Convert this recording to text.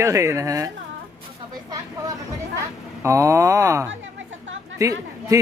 ยนะฮะ เอาไปซักเพราะว่ามันไม่ได้ซัก อ๋อ ยังไม่ stop นะ ที่